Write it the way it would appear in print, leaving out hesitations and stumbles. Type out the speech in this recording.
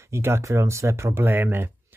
I kakve vam sve probleme.